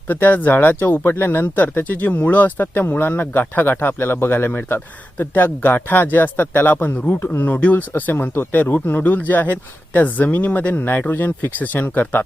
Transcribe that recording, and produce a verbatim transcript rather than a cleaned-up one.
तर त्या झाडाच्या उपटल्यानंतर त्याचे जे मुळं असतात, त्या मुळांना गाठा गाठा आपल्याला बघायला मिळतात. तर त्या गाठा ज्या असतात त्याला आपण रूट नोड्युल्स असे म्हणतो. त्या रूट नोड्युल्स जे आहेत त्या जमिनीमध्ये नायट्रोजन फिक्सेशन करतात.